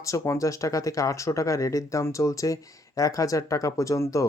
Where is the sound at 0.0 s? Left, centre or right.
Left.